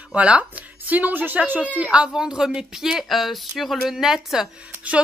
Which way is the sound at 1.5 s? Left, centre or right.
Right.